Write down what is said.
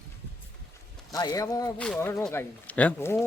હા, એ પૂરું હવે નો કાંઈ. એમ? હું.